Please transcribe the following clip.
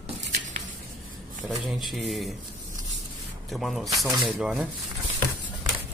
Pra gente ter uma noção melhor, né?